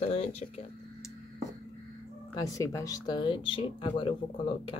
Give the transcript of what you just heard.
Aqui, passei bastante, agora eu vou colocar.